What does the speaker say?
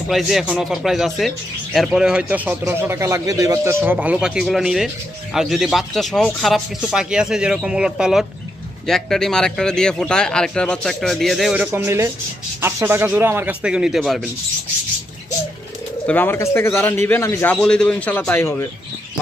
প্রাইসে এখন offer price আছে। এরপরে হয়তো 1700 টাকা লাগবে দুই বাচ্চা সহ ভালো পাখিগুলো নিলে। আর যদি বাচ্চা সহ খারাপ কিছু পাখি আছে, যেরকম উলট পালট, যে একটা ডিম আরেকটা দিয়ে ফোটায়, আরেকটার বাচ্চা একটা দিয়ে দেয়, ওইরকম নিলে 800 টাকা জোড়া আমার কাছ থেকে নিতে পারবেন। তবে আমার কাছ থেকে যারা নেবেন আমি যা বলে দেবো ইনশাল্লাহ তাই হবে।